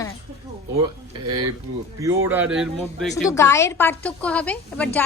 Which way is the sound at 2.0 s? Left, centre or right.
Centre.